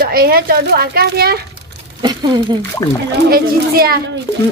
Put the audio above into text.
Cho hết cho đủ à cá thế. Ê chị chia.